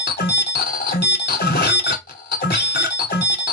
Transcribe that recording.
(no speech)